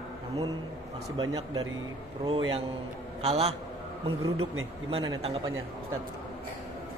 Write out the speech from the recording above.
Namun masih banyak dari pro yang kalah menggeruduk nih. Gimana nih tanggapannya, Ustadz?